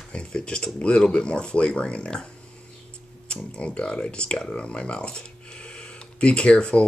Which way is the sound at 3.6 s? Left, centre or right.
Left.